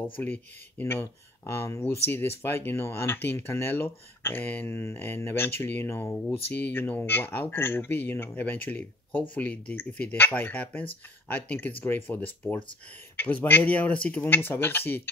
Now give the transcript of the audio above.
Hopefully, we'll see this fight. I'm Team Canelo, and eventually, we'll see what outcome will be. Eventually, hopefully, if the fight happens, I think it's great for the sports. Pues Valeria, ahora sí que vamos a ver si.